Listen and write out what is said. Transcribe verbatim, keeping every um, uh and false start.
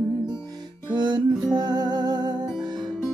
คืนฟ้า